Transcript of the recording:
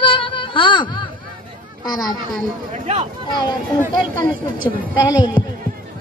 हाँ। अरे यार, तुम पहले करने सोचो, पहले ही।